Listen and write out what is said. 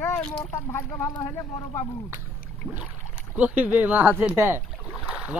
মোর তার ভাগ্য ভালো হলে বড় পাবো। কই বে মাছ এটা?